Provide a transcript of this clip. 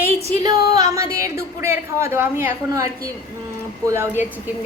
এই ছিল আমাদের দুপুরের খাওয়া দাওয়া। আমি এখনও আর কি পোলাও দিয়ে চিকেন।